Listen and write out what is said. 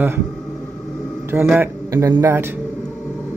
Turn that and then that.